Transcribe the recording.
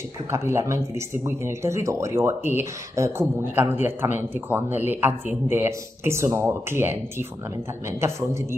Più capillarmente distribuiti nel territorio e comunicano direttamente con le aziende che sono clienti fondamentalmente, a fronte di